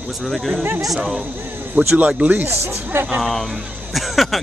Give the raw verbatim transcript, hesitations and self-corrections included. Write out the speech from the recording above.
Was really good. So, What you like least? Um,